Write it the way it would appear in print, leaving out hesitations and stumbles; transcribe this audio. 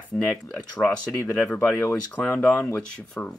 neck atrocity that everybody always clowned on, which for